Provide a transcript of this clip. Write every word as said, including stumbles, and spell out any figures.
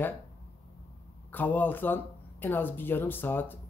Kahvaltıdan en az bir yarım saat.